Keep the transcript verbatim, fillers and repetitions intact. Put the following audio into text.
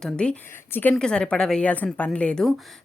చికెన్కి సరిపడా వేయాల్సిన పని లేదు.